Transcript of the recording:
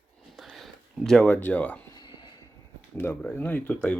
Działać działa. Dobra, no i tutaj.